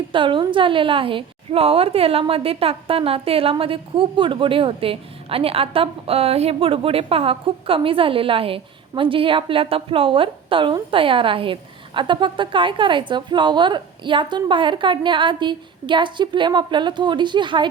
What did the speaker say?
तळून झालेला आहे. फ्लॉवर तेलामध्ये टाकताना तेलामध्ये खूप बुडबुडे होते आणि आता हे बुडबुडे पहा खूप कमी झालेलं आहे. म्हणजे हे आपले आता फ्लॉवर तळून तयार आहेत. आता फक्त काय करायचं, फ्लॉवर यातून बाहेर काढण्याआधी गॅसची फ्लेम आपल्याला थोडीशी हाय.